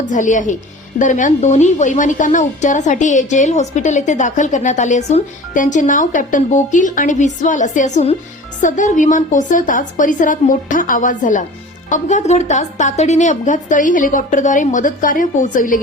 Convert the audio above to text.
झाली आहे. दरम्यान दोन्ही वैमानिकांना उपचारासाठी HAL hospital येथे दाखल करण्यात आले असून त्यांचे नाव कॅप्टन बोकील आणि विस्वाल असे असून सदर विमान कोसळताच परिसरात मोठा आवाज झाला. अपघात घडताच तातडीने अपघातस्थळी हेलिकॉप्टरद्वारे मदत कार्य पोहोचविले.